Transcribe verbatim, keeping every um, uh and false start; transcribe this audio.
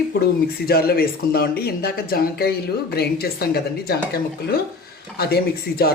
ఇప్పుడు మిక్సీ జార్లో వేసుకుందామండి. ఇందాక జామకాయలు గ్రైండ్ చేస్తాం కదండి, జామకాయ ముక్కలు, అదే మిక్సీ జార్.